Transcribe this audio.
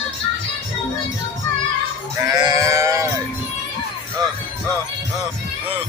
Hey.